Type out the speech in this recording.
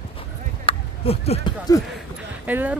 எல்லாரும்.